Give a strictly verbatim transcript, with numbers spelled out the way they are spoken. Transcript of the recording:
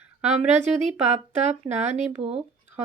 আমরা যদি পাপতাপ না নেব।